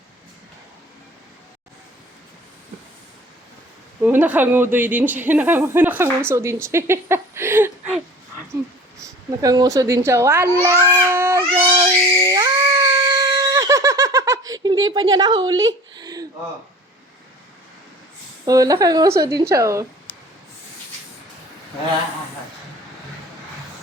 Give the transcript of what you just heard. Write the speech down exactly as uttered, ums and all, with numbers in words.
Oh, nakangudoy din siya. Nakang, nakanguso din siya. Nakanguso din siya. Wala! Zoe! Ah! Hindi pa niya nahuli. Oh. Oh, nakanguso din siya, oh. Ah.